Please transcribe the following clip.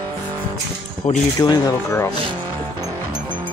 What are you doing, little girl?